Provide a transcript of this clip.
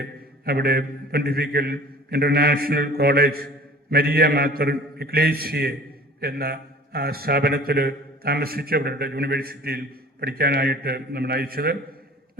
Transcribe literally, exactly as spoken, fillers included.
അവിടെ Pontifical International College Maria Mater Ecclesiae എന്ന ആ സ്ഥാപനത്തിൽ താമസിച്ച് അവരുടെ യൂണിവേഴ്സിറ്റിയിൽ പഠിക്കാനായിട്ട് നമ്മൾ അയച്ചത്.